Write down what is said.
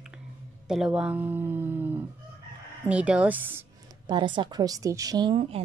Dalawang needles para sa cross stitching.